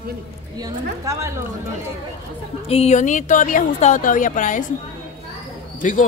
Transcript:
Y yo no estaba lo de... Y yo ni todavía ajustado todavía para eso. Chico.